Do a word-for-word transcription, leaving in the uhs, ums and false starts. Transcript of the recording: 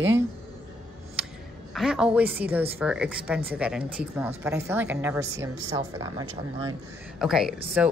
I always see those for expensive at antique malls, but I feel like I never see them sell for that much online. Okay, so